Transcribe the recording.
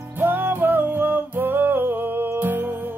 Whoa, whoa, whoa, whoa.